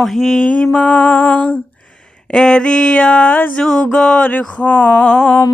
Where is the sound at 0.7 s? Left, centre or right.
Left.